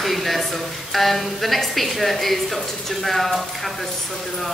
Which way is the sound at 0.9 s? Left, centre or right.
Centre.